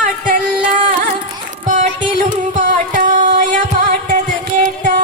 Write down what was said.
പാട്ടല്ല, പാട്ടിലും പാട്ടായ പാട്ടത് കേട്ട.